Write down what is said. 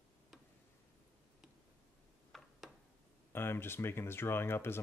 I'm just making this drawing up as